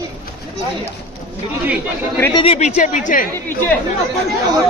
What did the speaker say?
कृति जी पीछे पीछे।